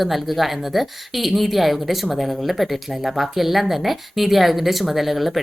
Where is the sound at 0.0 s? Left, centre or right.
Centre.